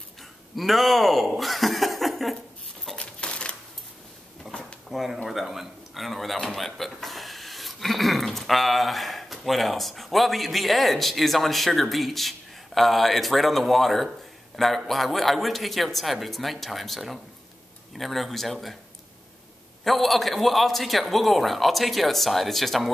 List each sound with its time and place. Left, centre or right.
0.6 s a man's voice: centre
3.0 s a sound: centre
4.5 s drawer open or close: centre
4.8 s a man's voice: centre
19.8 s a man's voice: centre